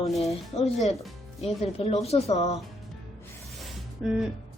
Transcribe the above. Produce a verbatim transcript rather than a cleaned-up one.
오네. 어제 얘들이 별로 없어서 음.